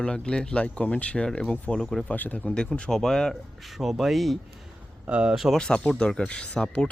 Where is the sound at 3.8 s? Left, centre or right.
Centre.